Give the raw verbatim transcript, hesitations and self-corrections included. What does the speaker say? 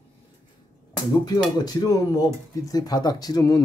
높이가 그 지름은 뭐 밑에 바닥 지름은.